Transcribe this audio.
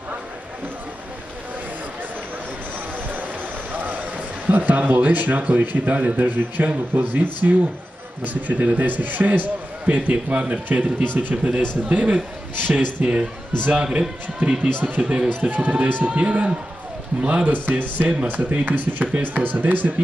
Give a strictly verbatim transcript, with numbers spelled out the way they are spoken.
A tamo Lešnaković i dalje drži čelnu poziciju, tisuće devedeset šest, peti je Kvarner četiri tisuće pedeset devet, šesti je Zagreb tri tisuće devetsto četrdeset jedan, Mladost je sedma sa tri tisuće petsto osamdeset.